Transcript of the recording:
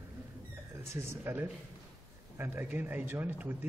This is Alif, and again I join it with